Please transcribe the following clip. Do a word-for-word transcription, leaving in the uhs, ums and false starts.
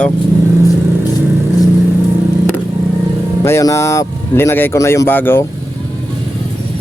Ngayon na linagay ko na yung bago.